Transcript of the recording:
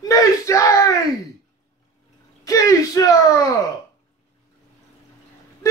Nisha! Keisha!